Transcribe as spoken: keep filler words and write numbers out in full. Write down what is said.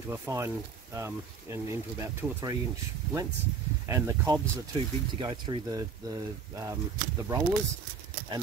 To a fine um, and into about two or three inch lengths, and the cobs are too big to go through the the, um, the rollers. And